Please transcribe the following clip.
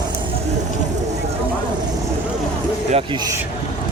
Jakiś.